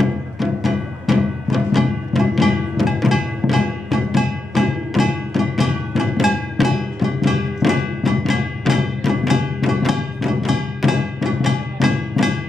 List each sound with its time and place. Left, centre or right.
0.0 s music: centre